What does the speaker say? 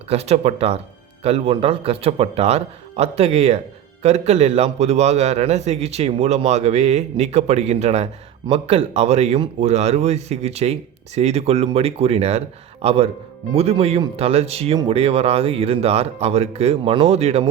கஷ்டப்பட்டார். கல் ஒன்றால் கஷ்டப்பட்டார். அத்தகைய கற்கள் எல்லாம் பொதுவாக ரண சிகிச்சை மூலமாகவே நீக்கப்படுகின்றன. மக்கள் அவரையும் ஒரு அறுவை சிகிச்சை செய்து கொள்ளும்படி கூறினர். அவர் முதுமையும் தளர்ச்சியும் உடையவராக இருந்தார். அவருக்கு மனோதிடமும்.